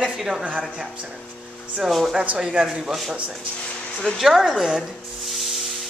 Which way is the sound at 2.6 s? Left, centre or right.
Centre.